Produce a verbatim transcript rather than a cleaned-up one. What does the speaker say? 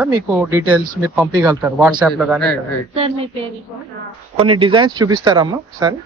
మీకు డీటెయిల్స్ మీరు పంపించగలుగుతారు వాట్సాప్ లో కానీ. సార్, మీ పేరు? కొన్ని డిజైన్స్ చూపిస్తారమ్మా సరే.